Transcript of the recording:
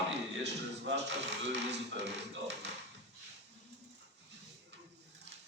Jeszcze zwłaszcza, że były niezupełnie zgodne.